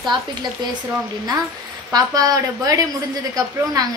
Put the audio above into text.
டாபிக்ல பேசுகிறோம் அப்படின்னா, பாப்பாவோட பர்த்டே முடிஞ்சதுக்கப்புறம் நாங்கள்